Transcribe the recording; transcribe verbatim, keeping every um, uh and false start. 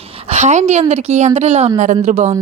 Hi అండి అందరికీ, అందరూ ఎలా ఉన్నారు? అందరూ బాగున్నారు.